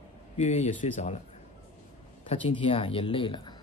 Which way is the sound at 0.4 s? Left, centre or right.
Left.